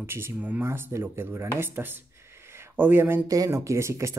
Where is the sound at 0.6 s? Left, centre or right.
Right.